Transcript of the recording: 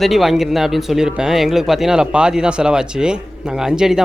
அடி வாங்கியிருந்தேன் அப்படின்னு சொல்லியிருப்பேன். எங்களுக்கு பார்த்தீங்கன்னா அதில் பாதி தான் செலவாச்சு. நாங்கள் 5 அடி தான்.